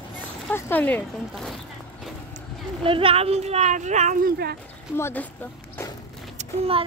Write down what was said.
कस्तोले हेर्छ नि त? राम्रा राम्रा म जस्तो।